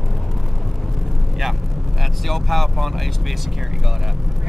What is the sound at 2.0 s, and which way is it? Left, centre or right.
Speech, centre.